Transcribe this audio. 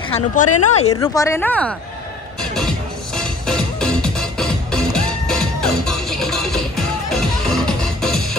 खानु परेन, हेर्नु परेन।